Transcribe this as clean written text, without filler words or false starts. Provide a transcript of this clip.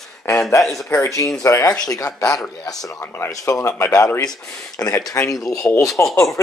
And that is a pair of jeans that I actually got battery acid on when I was filling up my batteries, and they had tiny little holes all over.